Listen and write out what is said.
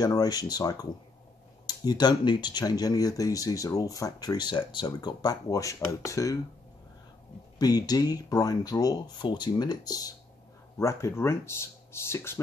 Generation cycle. You don't need to change any of these. These are all factory set. So we've got backwash 02, BD, brine draw, 40 minutes, rapid rinse, 6